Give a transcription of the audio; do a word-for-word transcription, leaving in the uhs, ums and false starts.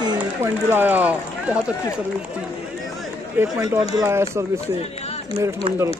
Point दिलाया, बहुत अच्छी सर्विस थी, एक पॉइंट और दिलाया सर्विस से मेरठ मंडल।